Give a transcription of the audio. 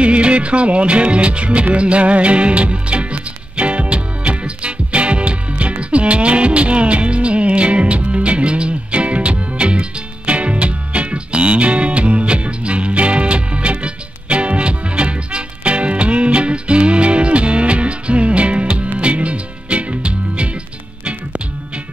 Baby, come on, help me through the night. Mm-hmm. Mm-hmm. Mm-hmm.